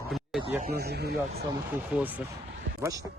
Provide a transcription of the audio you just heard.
Блять, як на Жигулях саме колхозах. Бачите?